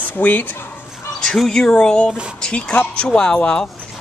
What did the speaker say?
Sweet 2-year-old teacup Chihuahua.